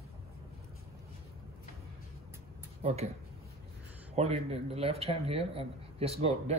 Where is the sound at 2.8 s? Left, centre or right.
Centre.